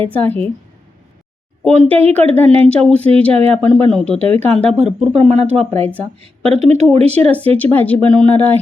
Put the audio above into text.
आहे. कोणत्याही कडधान्यांच्या उसळी ज्यावेळी आपण बनवतो त्यावेळी कांदा भरपूर प्रमाणात वापरायचा. परंतु मी थोडीशी रस्स्याची भाजी बनवणार आहे.